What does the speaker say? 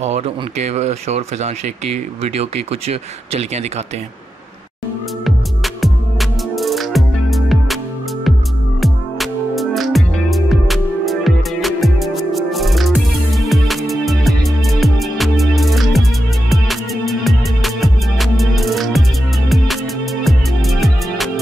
और उनके शौहर फैज़ान शेख की वीडियो की कुछ झलकियाँ दिखाते हैं।